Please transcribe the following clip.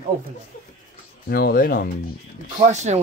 Open it. You know, they done. Question.